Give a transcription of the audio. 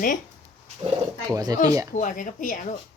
นี่ ขัวใส่เพี้ย ขัวใส่กับเพี้ยโลด